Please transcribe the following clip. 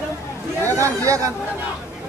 Jiya Khan, Jiya Khan.